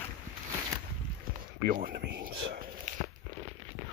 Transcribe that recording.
Beyond means.